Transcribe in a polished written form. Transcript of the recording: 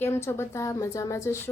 કેમ છો બધા? મજામાં જશો?